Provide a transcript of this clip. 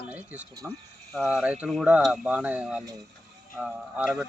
అనేది తీసుకుంటున్నాం. రైతులు కూడా బాగానే వాళ్ళు ఆరబెట్టు.